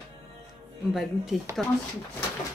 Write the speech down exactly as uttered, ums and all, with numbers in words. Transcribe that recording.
On va goûter. Ensuite,